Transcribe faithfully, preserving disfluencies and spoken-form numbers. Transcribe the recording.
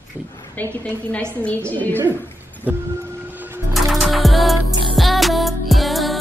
Thank you, thank you. Nice to meet you. You too.